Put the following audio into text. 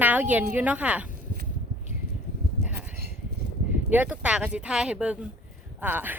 นาวเย็นอยู่เนาะค่ะ นะคะ เดี๋ยวตุ๊กตาก็สิถ่ายให้เบิ่ง